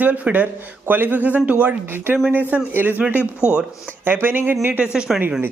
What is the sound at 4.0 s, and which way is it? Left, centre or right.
Speech, right.